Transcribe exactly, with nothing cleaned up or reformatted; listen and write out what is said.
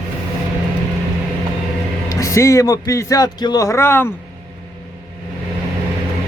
Сіємо п'ятдесят кілограм.